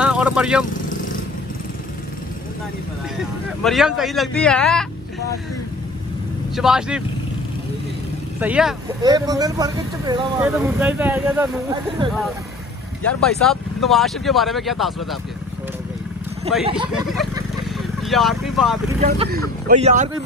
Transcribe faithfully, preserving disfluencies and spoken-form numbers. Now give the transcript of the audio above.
और मरियम मरियम सही लगती है। शहबाज शरीफ सही है। ये बंदे फड़ के चपेड़ा मार। ये तो मुद्दा ही पै गया ਤੁਹਾਨੂੰ। यार भाई साहब, नवाज शरीफ के बारे में क्या तासुरात है आपके? भाई यार कोई बात नहीं कर, भाई यार कोई।